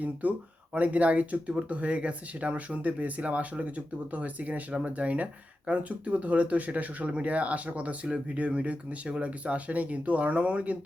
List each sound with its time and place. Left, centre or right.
0.0 s speech: right